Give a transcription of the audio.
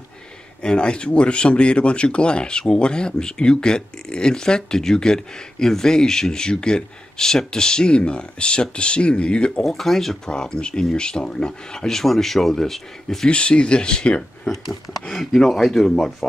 And I thought, what if somebody ate a bunch of glass? Well, what happens? You get infected. You get invasions. You get septicemia. You get all kinds of problems in your stomach. Now, I just want to show this. If you see this here, you know, I do the mud.